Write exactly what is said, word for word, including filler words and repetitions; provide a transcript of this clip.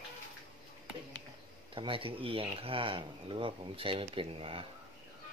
ทำไมถึงเอียงข้าง หรือว่าผมใช้ไม่เป็นวะ?